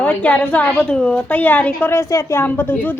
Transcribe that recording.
અત્યારે જો આ બધું તૈયારી કરે છે, ત્યાં આમ બધું જુદું.